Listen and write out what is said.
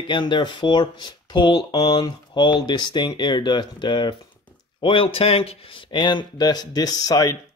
And therefore pull on all this thing here, the oil tank and this side.